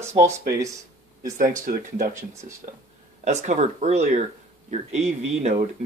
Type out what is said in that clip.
Small space is thanks to the conduction system. As covered earlier, your AV node